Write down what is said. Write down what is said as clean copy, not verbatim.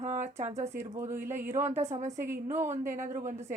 Chances ಇರ್ಬೋದು, ಇಲ್ಲ ಇರೋವಂಥ ಸಮಸ್ಯೆಗೆ ಇನ್ನೂ ಒಂದೇನಾದರೂ ಬಂದು.